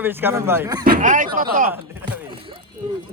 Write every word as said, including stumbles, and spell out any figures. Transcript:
কারণ ভাই। এই কত?